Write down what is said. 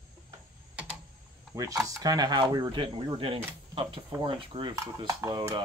Which is kind of how we were getting up to 4-inch grooves with this load.